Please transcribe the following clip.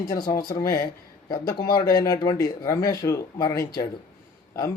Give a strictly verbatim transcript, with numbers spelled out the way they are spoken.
సంవత్సరమే పెద్ద కుమారుడైనటువంటి రమేష్ మరణించాడు.